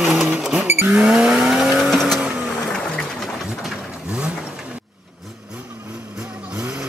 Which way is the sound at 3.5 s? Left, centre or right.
Centre.